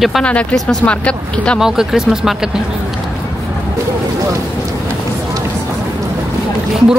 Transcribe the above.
Depan ada Christmas market, kita mau ke Christmas marketnya. Burung.